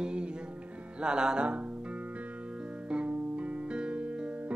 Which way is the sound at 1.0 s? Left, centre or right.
Right.